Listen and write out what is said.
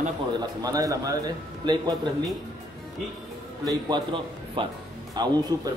Por la Semana de la Madre, Play 4 Slim y Play 4 Fat a un super